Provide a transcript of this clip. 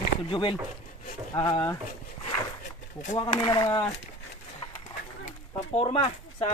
Sir Joel. Kukuha kami ng mga pamporma sa